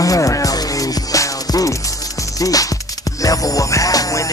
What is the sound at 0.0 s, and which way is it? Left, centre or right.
Music, left.